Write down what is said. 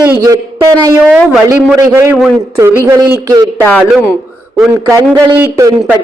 எத்தனையோ வழிமுறைகள் உன் செவிகளில் கேட்டாலும் உன் கண்களில் தென்பட்ட.